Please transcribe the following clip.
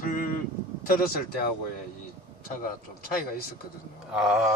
틀었을 때하고의 이 차가 좀 차이가 있었거든요. 아.